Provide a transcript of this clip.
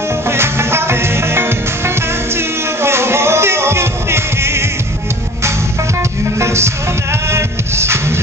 Anything. I do anything you need. You look so nice.